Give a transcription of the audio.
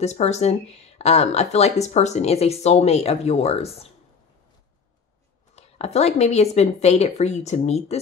This person. I feel like this person is a soulmate of yours. I feel like maybe it's been fated for you to meet this